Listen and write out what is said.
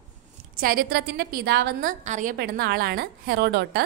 ചരിത്രത്തിന്റെ പിതാവെന്ന് അറിയപ്പെടുന്ന ആളാണ് ഹെറോഡോട്ടസ്.